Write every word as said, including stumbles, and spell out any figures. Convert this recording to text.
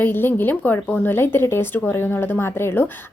ഇല്ലെങ്കിലും കുഴപ്പമൊന്നുമില്ല, ഇത്തിരി ടേസ്റ്റ് കുറയുമെന്നുള്ളത് മാത്രമേ ഉള്ളൂ.